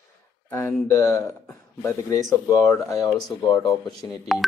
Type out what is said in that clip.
And by the grace of God, I also got opportunity.